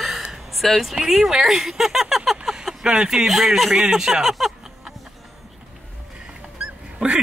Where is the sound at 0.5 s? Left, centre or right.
Centre.